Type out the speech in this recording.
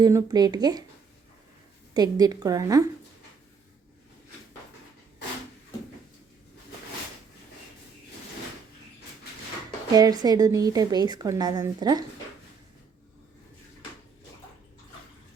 ಇದನ್ನು ಪ್ಲೇಟ್ಗೆ ತೆಗೆದಿಟ್ಕೊಳ್ಳೋಣ. ಎರಡು ಸೈಡು ನೀಟಾಗಿ ಬೇಯಿಸ್ಕೊಂಡಾದ ನಂತರ.